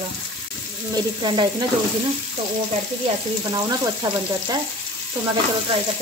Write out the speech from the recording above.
मेरी friend I थी ना जो उस दिन, तो वो कह रही थी कि ऐसे भी बनाओ ना तो अच्छा बन जाता है। तो मैं क्या चलो ट्राई करते।